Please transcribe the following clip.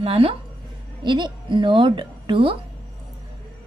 ఇది నోడ్ 2.